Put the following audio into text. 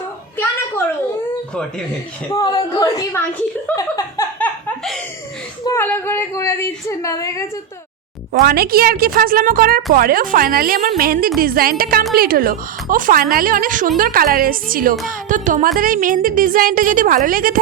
কেন করবো? ভালো করে বাকি। ভালো করে করে দিচ্ছে না, দেখেছো তো? অনেকই আর কি ফাজলামো করার পরেও ফাইনালি আমার মেহেন্দির ডিজাইনটা কমপ্লিট হলো। ও ফাইনালি অনেক সুন্দর কালার এসেছিলো। তো তোমাদের এই মেহেন্দির ডিজাইনটা যদি ভালো লেগে থাকে।